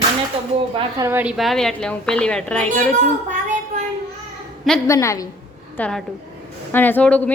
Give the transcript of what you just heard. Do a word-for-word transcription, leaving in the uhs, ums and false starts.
મને તો બહુ ભાખરવાડી ભાવે એટલે હું પહેલી વાર ટ્રાય કરું છું. ભાવે પણ. નથી બનાવી તાર હાટું અને થોડુંક.